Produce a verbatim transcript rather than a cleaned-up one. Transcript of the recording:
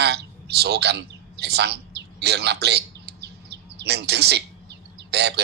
โสกันให้ฟังเรื่องนับเลข หนึ่งถึงสิบ แต่เพิ่น